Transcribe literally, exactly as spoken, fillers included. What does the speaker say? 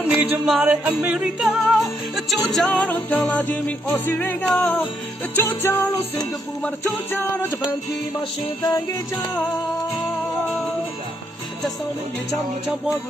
နေကြမှာတဲ့အမေရိကတချို့ကြတော့ပြန်လာခြင်းမီအော်စတြေးလျတချို့ကြတော့စင်ကာပူမှာတချို့ကြတော့ဂျပန်ပြည်မှာရှင်သန်ခဲ့ကြတက်ဆောင်တဲ့ရေချမ်းမြေချမ်းပွားကို။